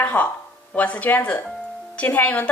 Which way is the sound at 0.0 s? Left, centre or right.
Left.